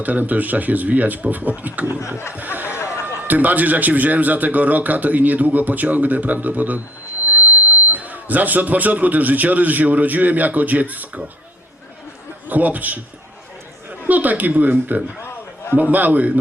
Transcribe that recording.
Bohaterem to już trzeba się zwijać powoli, kurde. Tym bardziej, że jak się wziąłem za tego rocka, to i niedługo pociągnę prawdopodobnie. Zacznę od początku ten życiorys, że się urodziłem jako dziecko. Chłopczyk. No taki byłem ten. Mały.